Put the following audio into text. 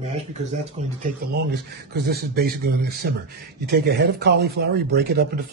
Mash, because that's going to take the longest, because this is basically going to simmer. You take a head of cauliflower, you break it up into